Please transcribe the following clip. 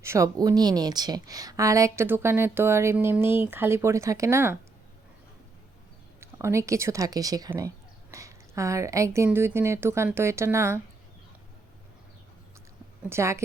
সব ও নিয়ে নিয়েছে। আর একটা দোকানে তো আর এমনি এমনি খালি পড়ে থাকে না, অনেক কিছু থাকে সেখানে। আর একদিন দুই দিনের দোকান তো এটা না, যা।